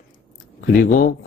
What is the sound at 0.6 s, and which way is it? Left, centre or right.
Speech, left.